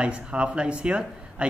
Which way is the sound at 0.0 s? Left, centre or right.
Centre.